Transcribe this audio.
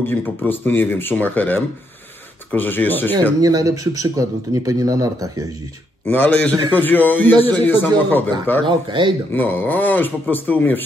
Drugim po prostu, nie wiem, Schumacherem. Tylko że się jeszcze świat... Nie najlepszy przykład, no to nie powinien na nartach jeździć. No ale jeżeli chodzi o jeżdżenie samochodem, tak? No okej. No, już po prostu umie.